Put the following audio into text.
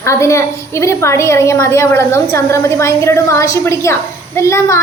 അതിന് ഇവർ പടി ഇറങ്ങിയ മതിയാവുള്ളെന്നും ചന്ദ്രമതി ഭയങ്കരമായിട്ട് വാശി പിടിക്കുക. ഇതെല്ലാം.